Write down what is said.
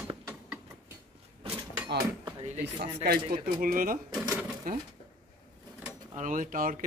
আর এই সাবস্ক্রাইব করতে ভুলবে না। হ্যাঁ, আর আমাদের টাওয়ারকে।